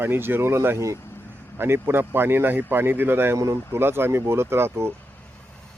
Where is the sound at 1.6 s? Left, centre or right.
Right.